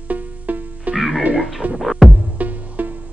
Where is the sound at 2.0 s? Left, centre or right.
Right.